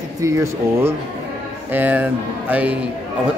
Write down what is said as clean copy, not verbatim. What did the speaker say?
3 years old, and I